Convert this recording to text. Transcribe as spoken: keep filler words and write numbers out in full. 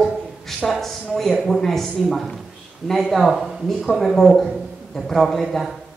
Šta snuje u nesnima, ne dao nikome Bog da progleda.